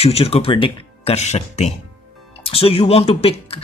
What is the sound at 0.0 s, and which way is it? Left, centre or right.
Speech, left.